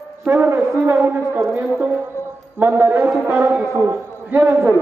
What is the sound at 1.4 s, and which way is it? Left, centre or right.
Speech, right.